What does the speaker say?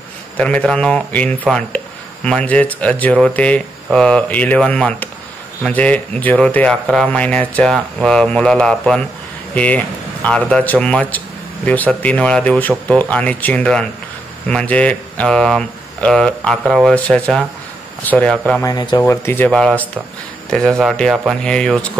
तर मित्रांनो, इन्फंट म्हणजेच 0 ते 11 मंथ, म्हणजे 0 ते 11 महिन्याच्या मुलाला आपण हे अर्धा चम्मच दिवसात 3 वेळा देऊ शकतो. आणि चिल्ड्रन म्हणजे 11 वर्षाच्या, सॉरी, 11 महिन्याच्या वरती जे बाळ असतं त्याच्यासाठी आपण हे यूज.